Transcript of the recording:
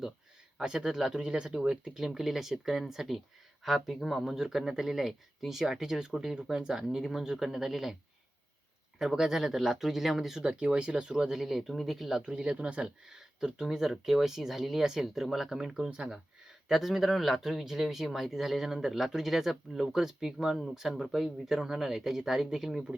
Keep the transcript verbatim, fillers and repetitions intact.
अशातच लातूर जिल्ह्यासाठी वैयक्तिक क्लेम केलेल्या शेतकऱ्यांसाठी हा पीक विमा मंजूर करण्यात आलेला आहे. तीनशे अठ्ठेचाळीस कोटी रुपयांचा निधी मंजूर करण्यात आलेला आहे. तर बघायचं झालं तर लातूर जिल्ह्यामध्ये सुद्धा के वाय सीला सुरुवात झालेली आहे. तुम्ही देखील लातूर जिल्ह्यातून असाल तर तुम्ही जर के वाय सी झालेली असेल तर मला कमेंट करून सांगा. त्यातच मित्रांनो, लातूर जिल्ह्याविषयी माहिती झाल्याच्यानंतर लातूर जिल्ह्याचा लवकरच पीक विमा नुकसान भरपाई वितरण होणार आहे. त्याची तारीख देखील मी पुढच्या.